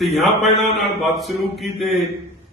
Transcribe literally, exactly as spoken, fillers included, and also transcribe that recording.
دھیاں بھیناں نال بدسلوکی تے۔